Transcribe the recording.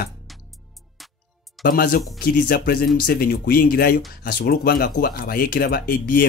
Bamaze okukkiriza President Museveni okuyingirayo asobole okuba nga akuba abayeekera ba ADF.